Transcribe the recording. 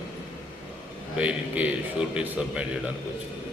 బెయిల్కి surety submit చేయడానికి వచ్చింది.